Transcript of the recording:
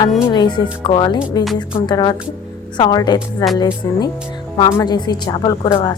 అన్నీ వేసేసుకోవాలి. వేసేసుకున్న తర్వాత సాల్ట్ అయితే చల్లేసింది. మా అమ్మ చేసి చేపల కూర.